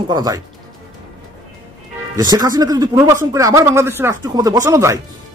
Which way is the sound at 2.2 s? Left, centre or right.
Centre.